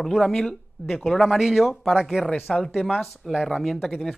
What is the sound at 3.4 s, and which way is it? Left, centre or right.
Speech, centre.